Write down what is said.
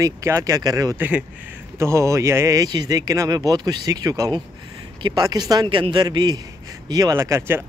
क्या क्या कर रहे होते हैं। तो यह चीज़ देख के ना मैं बहुत कुछ सीख चुका हूँ कि पाकिस्तान के अंदर भी ये वाला कल्चर।